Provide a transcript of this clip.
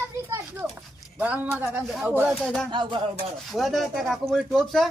બરાબર, મારા કાકાને બોલા તારા. હા, ઉભા રહો, ઉભા રહો. બોલા તારા કાકો બોલી ટોપ છે.